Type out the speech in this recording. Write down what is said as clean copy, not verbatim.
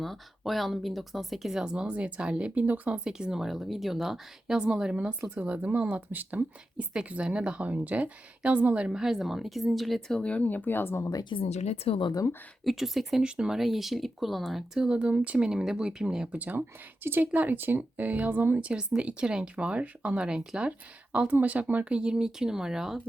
Oya Hanım 1098 yazmanız yeterli. 1098 numaralı videoda yazmalarımı nasıl tığladığımı anlatmıştım. İstek üzerine daha önce. Yazmalarımı her zaman iki zincirle tığlıyorum. Yine bu yazmamı da iki zincirle tığladım. 383 numara yeşil ip kullanarak tığladım. Çimenimi de bu ipimle yapacağım. Çiçekler için yazmamın içerisinde iki renk var. Ana renkler. Altın Başak marka 22 numara.